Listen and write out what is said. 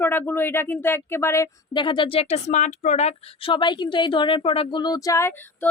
প্রোডাক্টগুলো এটা কিন্তু একেবারে দেখা যাচ্ছে একটা স্মার্ট প্রোডাক্ট, সবাই কিন্তু এই ধরনের প্রোডাক্টগুলো চায়। তো।